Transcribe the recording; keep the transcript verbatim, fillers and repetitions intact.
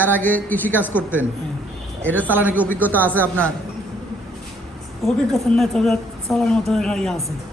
এর আগে কৃষিকাজ করতেন, হ্যাঁ। এটা চালানোর কি অভিজ্ঞতা আছে আপনার? অভিজ্ঞতা নেই, তবে চলার মতো এটা ইয়ে আছে।